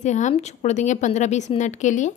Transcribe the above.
इसे हम छोड़ देंगे 15-20 मिनट के लिए।